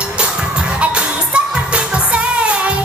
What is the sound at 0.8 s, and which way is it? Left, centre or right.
Music, right.